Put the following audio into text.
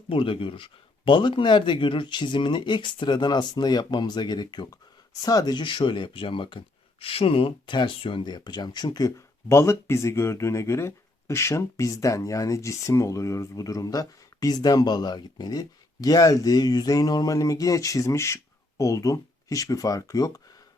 Burada görür. Balık nerede görür çizimini ekstradan aslında yapmamıza gerek yok. Sadece şöyle yapacağım bakın. Şunu ters yönde yapacağım. Çünkü balık bizi gördüğüne göre ışın bizden, yani cisim oluyoruz bu durumda. Bizden balığa gitmeli. Geldi. Yüzey normalimi yine çizmiş oldum. Hiçbir farkı yok.